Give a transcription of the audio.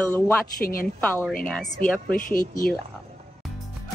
Watching and following us. We appreciate you all.